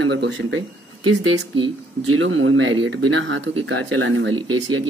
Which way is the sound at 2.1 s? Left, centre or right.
Right.